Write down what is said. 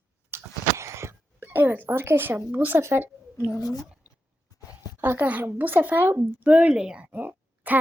Evet arkadaşlar, bu sefer böyle yani.